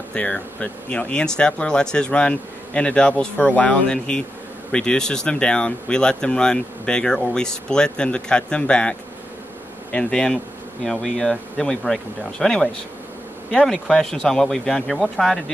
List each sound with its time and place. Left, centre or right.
0.1 s speech: centre